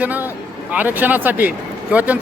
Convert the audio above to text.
आरक्षणासाठी किंवा त्यांचं.